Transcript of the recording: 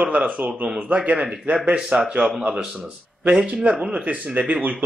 Doktorlara sorduğumuzda genellikle 5 saat cevabını alırsınız. Ve hekimler bunun ötesinde bir uyku